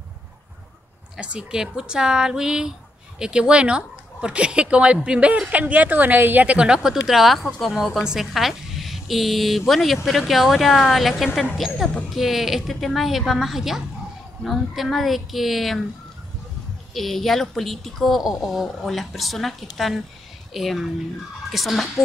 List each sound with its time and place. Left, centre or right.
1.2 s a woman's voice: centre
16.9 s speech: centre